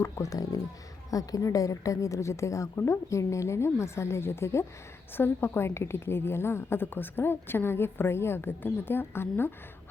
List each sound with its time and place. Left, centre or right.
0.0 s a woman's voice: left